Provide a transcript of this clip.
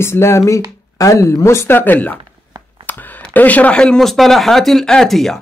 الإسلامي المستقلة. اشرح المصطلحات الآتية.